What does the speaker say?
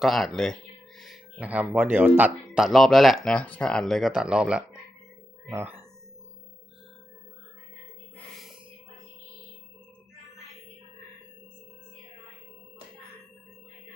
ก็อัดเลย นะครับเพราะเดี๋ยวตัดรอบแล้วแหละนะถ้าอัดเลยก็ตัดรอบแล้ว เนาะ